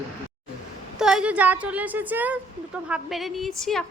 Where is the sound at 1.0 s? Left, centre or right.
Centre.